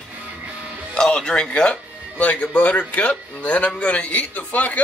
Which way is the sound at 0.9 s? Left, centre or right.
Centre.